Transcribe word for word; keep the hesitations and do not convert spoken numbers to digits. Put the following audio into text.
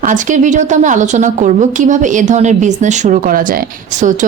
আজকের ভিডিওতে আমরা আলোচনা করব কিভাবে এ ধরনের বিজনেস শুরু করা যায়। সো।